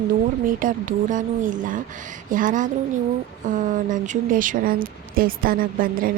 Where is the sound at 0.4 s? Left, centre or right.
Right.